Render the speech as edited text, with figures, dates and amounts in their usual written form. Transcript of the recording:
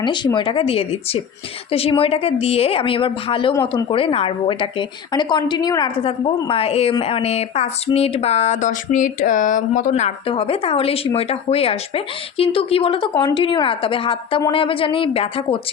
সিমইটাকে দিয়ে দিচ্ছি। তো সিমইটাকে দিয়ে আমি এবার ভালো মতন করে নাড়বো এটাকে, মানে কন্টিনিউ নাড়তে থাকবো, মানে 5 মিনিট বা 10 মিনিট মতো নাড়তে হবে, তাহলে সিমইটা হয়ে আসবে। কিন্তু কী বলো তো, কন্টিনিউ নাড়তে হবে, হাতটা মনে হবে জানি ব্যথা করছে।